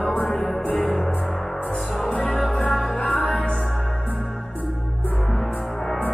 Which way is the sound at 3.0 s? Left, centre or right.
Left.